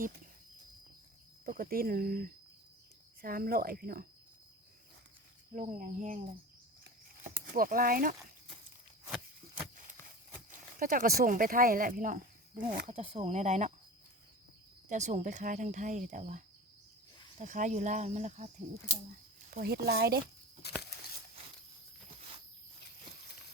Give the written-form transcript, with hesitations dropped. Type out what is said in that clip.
ปกตินั่น300พี่น้อง ลงอย่างแห้งเลยปวกลายเนาะ ก็จะก็ส่งไปไทยแหละพี่น้องบุ้งเขาจะส่งในใดเนาะ จะส่งไปขายทางไทยแต่ว่า ถ้าขายอยู่ลาวมันราคาถือแต่ว่า พอเฮ็ดลายเด้